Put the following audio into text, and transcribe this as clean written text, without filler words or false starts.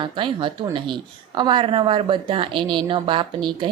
કંઈ હતું નહીં. અવારનવાર બધા એને ન બાપની.